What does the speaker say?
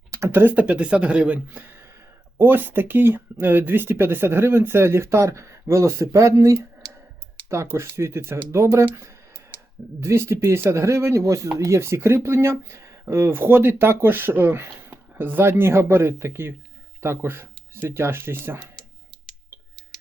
350 гривень. Ось такий 250 гривень. Це ліхтар велосипедний. Також світиться добре. 250 гривень. Ось є всі кріплення. Входить також задній габарит, такий також світящийся.